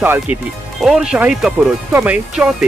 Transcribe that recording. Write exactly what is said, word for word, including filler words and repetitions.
साल की थी और शाहिद कपूर उस समय चौंतीस।